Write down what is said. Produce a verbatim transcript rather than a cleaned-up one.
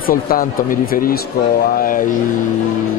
Soltanto mi riferisco ai